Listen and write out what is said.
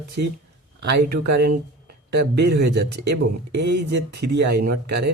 I2 কারেন্টটা বের হয়ে যাচ্ছে এবং এই যে 3 I0 current.